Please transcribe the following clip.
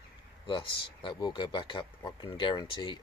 Thus, that will go back up, I can guarantee,